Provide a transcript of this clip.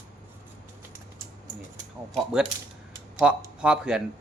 นี่เฮาเพาะเบิด เพาะเผื่อน